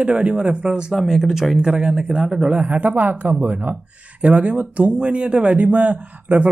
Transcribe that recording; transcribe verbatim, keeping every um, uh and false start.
වැඩිම රෙෆරල්ස්ලා මේකට ජොයින් කරගන්න කෙනාට ඩොලර් හැට පහක් හම්බ වෙනවා. ඒ වගේම තුන්වෙනියට වැඩිම.